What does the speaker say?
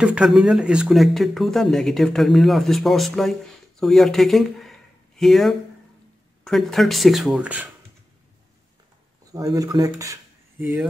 Terminal is connected to the negative terminal of this power supply. So we are taking here 36 volt. So I will connect here.